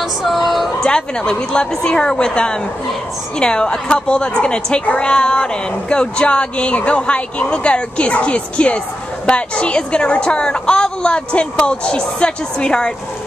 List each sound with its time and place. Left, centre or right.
0.2 s speech: centre
0.8 s a woman's voice: centre